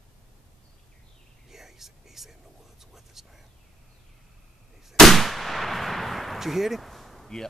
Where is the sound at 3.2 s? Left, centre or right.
Centre.